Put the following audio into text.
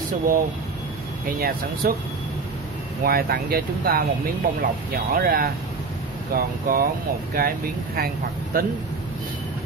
Sobo thì nhà sản xuất ngoài tặng cho chúng ta một miếng bông lọc nhỏ ra, còn có một cái miếng than hoạt tính.